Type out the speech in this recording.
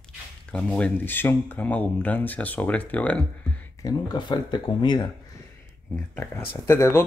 Clamo bendición, clamo abundancia sobre este hogar. Que nunca falte comida en esta casa. Este es de 2.